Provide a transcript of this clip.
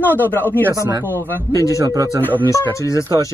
No dobra, obniżę wam o połowę. 50% obniżka, czyli ze 180.